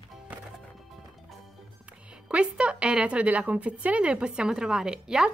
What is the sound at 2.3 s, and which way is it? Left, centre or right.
A woman's voice, right.